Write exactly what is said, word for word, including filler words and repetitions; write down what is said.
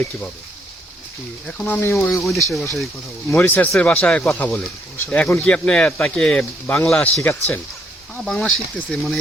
কিভাবে? কি এখন আমি ওই ওই দেশের ভাষায় কথা বলি। মরিশাসের ভাষায় কথা বলেন। এখন কি আপনি তাকে বাংলা শেখাচ্ছেন? হ্যাঁ, বাংলা শিখতেছে মানে।